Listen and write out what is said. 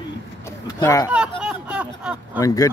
When good.